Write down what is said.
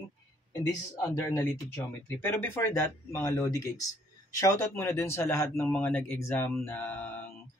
And this is under analytic geometry. Pero before that, mga Lodi Cakes, shoutout muna dun sa lahat ng mga nag-exam ng